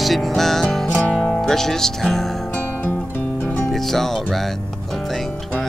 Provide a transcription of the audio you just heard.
My precious time. It's alright, don't think twice.